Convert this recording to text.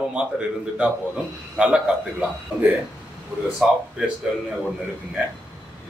மாத்திரம் இருந்துட்டா போதும், நல்லா கற்றுக்கலாம். வந்து ஒரு சாஃப்ட் பேஸ்டல்னு ஒன்று இருக்குங்க.